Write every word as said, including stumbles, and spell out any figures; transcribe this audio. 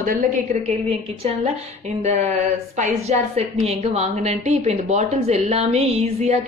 முதல்ல கேட்குற கேள்வி என் கிச்சனில் இந்த spice jar set நீ எங்கே வாங்கினன்ட்டு. இப்போ இந்த பாட்டில்ஸ் எல்லாமே ஈஸியாக.